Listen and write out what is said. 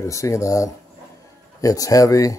To see that. It's heavy.